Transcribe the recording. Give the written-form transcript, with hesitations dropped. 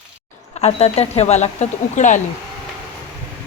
आता त्या ठेवा लागतात उकडाले.